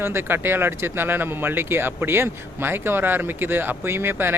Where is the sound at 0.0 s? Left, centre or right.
Right.